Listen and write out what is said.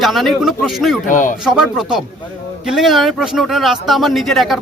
জানানোর কোনো প্রশ্নই ওঠে না। সবার প্রথম কিল্লিংয়ে জানানোর প্রশ্ন ওঠে না। রাস্তা আমার নিজের একার।